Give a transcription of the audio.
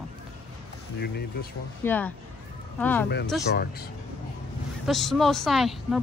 You need this one? Yeah. These are men's socks. The small size, no.